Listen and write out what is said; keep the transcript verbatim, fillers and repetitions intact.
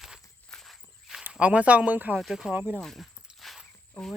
ออกมาส่องเบิ่งเขาเจ้าของพี่น้อง โอ้ย